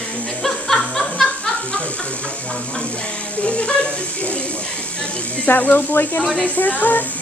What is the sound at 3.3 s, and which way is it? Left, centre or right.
Speech, left.